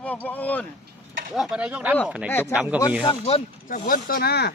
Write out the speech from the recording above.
แผนกยกดำก็มีนะครับ ช่างฝนช่างฝนตัวหน้า